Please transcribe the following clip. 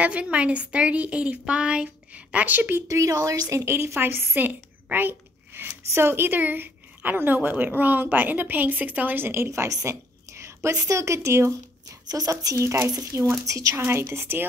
7 minus 30, 85. That should be $3.85, right? So either, I don't know what went wrong, but I ended up paying $6.85. But still a good deal. So it's up to you guys if you want to try this deal.